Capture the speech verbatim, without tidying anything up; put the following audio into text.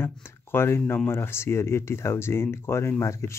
Current number of share eighty thousand, current market.